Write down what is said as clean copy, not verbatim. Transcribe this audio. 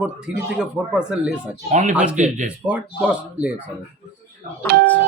3 থেকে 4% লেস আছে। Only for this day. Spot cost less হবে। আচ্ছা।